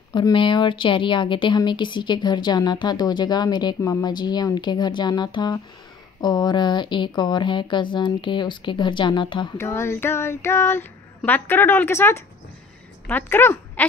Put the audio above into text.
और मैं और चेरी आ गए थे, हमें किसी के घर जाना था दो जगह। मेरे एक मामा जी हैं, उनके घर जाना था और एक और है कज़न के, उसके घर जाना था। Doll doll doll, बात करो डॉल के साथ, बात करो।